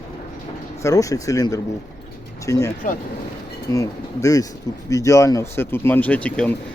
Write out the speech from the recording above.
Хороший циліндр був чи ні? Ну, дивись, тут ідеально все, тут манжетики, он.